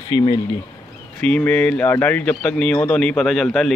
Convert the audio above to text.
Female की। Female adult जब तक नहीं हो तो नहीं पता चलता।